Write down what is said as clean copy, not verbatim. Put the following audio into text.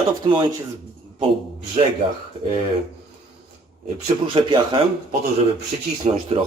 To w tym momencie po brzegach przypruszę piachem, po to, żeby przycisnąć trochę.